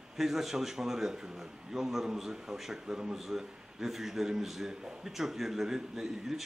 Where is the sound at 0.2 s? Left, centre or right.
Centre.